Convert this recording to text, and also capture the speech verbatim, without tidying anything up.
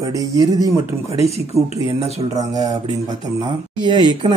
இறுதி மற்றும் கடைசி கூற்று என்ன சொல்றாங்க அப்படின்னு பார்த்தோம்னா, எக்கனாமிக்.